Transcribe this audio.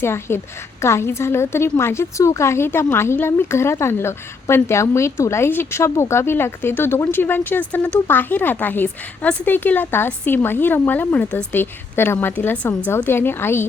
आहेत. काही झालं तरी माझी चूक आहे, त्या माहीला मी घरात आणलं, पण त्यामुळे तुलाही शिक्षा भोगावी लागते. तू दोन जीवांची असताना तू बाहेर राहत आहेस, असं देखील आता सीमाही रमाला म्हणत असते. तर रमा तिला समजावते आणि आई.